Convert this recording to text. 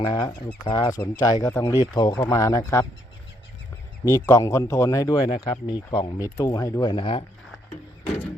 นะฮะลูกค้าสนใจก็ต้องรีบโทรเข้ามานะครับ มีกล่อง control ให้ด้วยนะครับ มีกล่องมีตู้ให้ด้วยนะฮะ